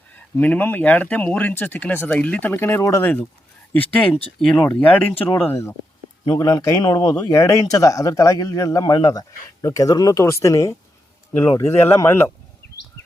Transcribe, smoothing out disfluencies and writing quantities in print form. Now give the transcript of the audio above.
Minimum 2-3 inch thickness ಅದ. ಇಲ್ಲಿ ತನಕನೇ road ಅದ ಇದು. ಇಷ್ಟೇ ಇಂಚ್. ಈ ನೋಡ್ರಿ, 2 ಇಂಚ್ ರೋಡ್ ಅದ ಇದು. ನೀವು ನನ್ನ ಕೈ ನೋಡ್ಬೋದು, 2 ಇಂಚ್ ಅದ. ಅದ್ರ ತಳಗ ಇಲ್ಲಿ ಎಲ್ಲ ಮಣ್ಣದ. ನೀವು ಕೆದರ್ನು ತೋರಿಸ್ತೀನಿ. ಇಲ್ಲಿ ನೋಡ್ರಿ, ಇದು ಎಲ್ಲ ಮಣ್ಣು.